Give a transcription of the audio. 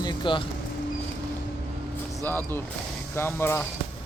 Ззаду і камера.